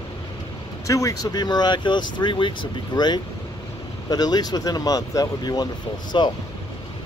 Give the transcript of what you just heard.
2 weeks would be miraculous. 3 weeks would be great. But at least within a month, that would be wonderful. So.